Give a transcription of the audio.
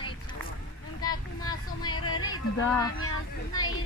Încă acum s-o mai rărit, Da. Amiază, n-ai.